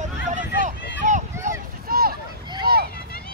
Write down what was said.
Sors, sors, sors, sors.